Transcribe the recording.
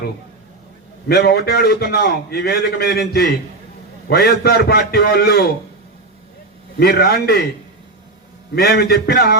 మేము ఒకటే అడుగుతున్నాం ఈ వేదిక మీద నుంచి, వైఎస్ఆర్ పార్టీ వాళ్ళు మీరు రాండి, మేము చెప్పిన.